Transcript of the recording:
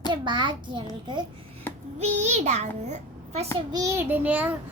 ബാക്കിയുള്ളത് വീടാണ്. പക്ഷെ വീടിന്